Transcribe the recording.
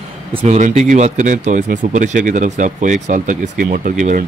इसमें वारंटी की बात करें तो इसमें सुपर एशिया की तरफ से आपको 1 साल तक इसकी मोटर की वारंटी।